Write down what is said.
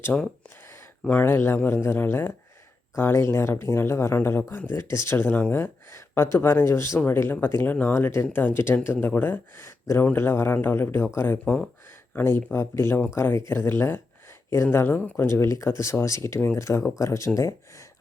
வச்சோம். மழை இல்லாமல் இருந்ததுனால காலையில் நேரம் அப்படிங்கிறனால வராண்டாவில் உட்காந்து டெஸ்ட் எழுதுனாங்க. 10-15 வருஷத்துக்கு முன்னாடிலாம் பார்த்திங்கன்னா 4 டென்த்து 5 டென்த்து இருந்தால் கூட கிரவுண்டில் வராண்டாவில் இப்படி உட்கார வைப்போம். ஆனால் இப்போ அப்படிலாம் உட்கார வைக்கிறதில்ல. இருந்தாலும் கொஞ்சம் வெளிக்காற்று சுவாசிக்கட்டுமேங்கிறதுக்காக உட்கார வச்சுருந்தேன்.